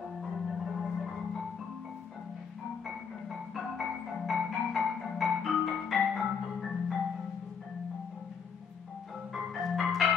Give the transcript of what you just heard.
(no speech)